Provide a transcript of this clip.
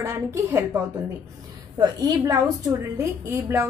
Help అవుతుంది. So ఈ blouse చూడండి, ఈ బ్లౌజ్.